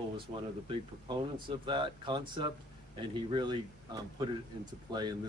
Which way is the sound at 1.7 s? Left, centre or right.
Centre.